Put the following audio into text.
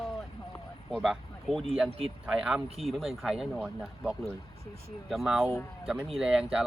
ดโหด โหดปะผู้ดีอังกฤษ Triumph ขี่ไม่เหมือนใครแน่นอนนะ บอกเลย ชิวๆ จะเมาจะไม่มีแรงจะ